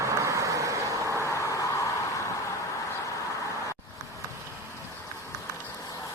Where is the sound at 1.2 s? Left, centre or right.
Left.